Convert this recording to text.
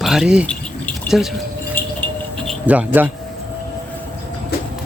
আরে যাও যাও, যা যা।